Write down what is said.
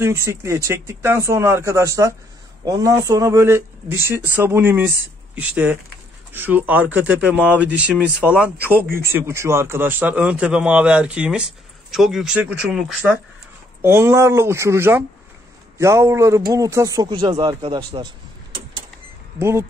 Yüksekliğe çektikten sonra arkadaşlar, ondan sonra böyle dişi sabunimiz, işte şu arka tepe mavi dişimiz falan çok yüksek uçuyor arkadaşlar. Ön tepe mavi erkeğimiz çok yüksek uçumlu kuşlar. Onlarla uçuracağım. Yavruları buluta sokacağız arkadaşlar. Bulut.